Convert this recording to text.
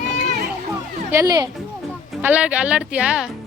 ಎಲ್ಲಿ ಅಲ್ಲಾಡ್ತೀಯಾ?